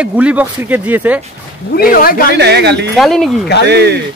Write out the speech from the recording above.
গুলি box cricket যি আছে। গুলি নহয়, গালি। গালি নেকি?